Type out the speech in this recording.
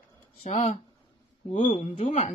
Xyov, ntsuab mam.